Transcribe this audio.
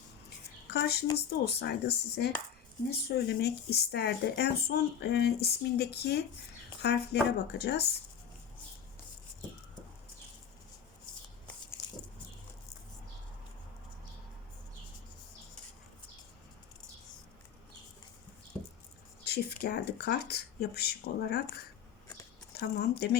Karşınızda olsaydı size ne söylemek isterdi? En son ismindeki harflere bakacağız. Çift geldi kart yapışık olarak. Tamam, demek.